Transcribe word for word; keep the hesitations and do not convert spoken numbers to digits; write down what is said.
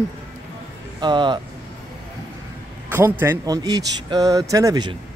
Uh, content on each uh, television.